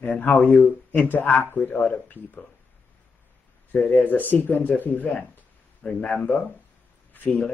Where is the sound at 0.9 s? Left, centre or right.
Left.